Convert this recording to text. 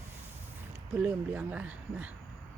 เพิ่นเริ่มเหลืองแล้วนะ